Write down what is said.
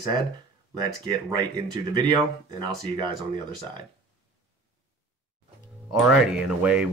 Said, let's get right into the video, and I'll see you guys on the other side. Alrighty, and away